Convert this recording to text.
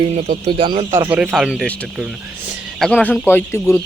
বিভিন্ন তথ্য জানবেন, তারপরে ফার্মিংটা স্টার্ট করবেন। এখন আসুন কয়েকটি গুরুত্ব।